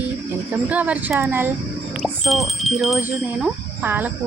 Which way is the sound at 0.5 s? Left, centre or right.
Centre.